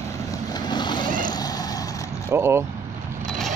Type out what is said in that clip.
Oh, oh.